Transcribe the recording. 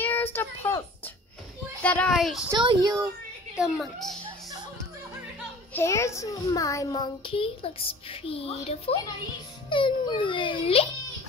Here's the part that I show you the monkeys. Here's my monkey, looks beautiful. And Lily.